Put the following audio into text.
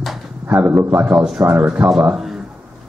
Have it look like I was trying to recover.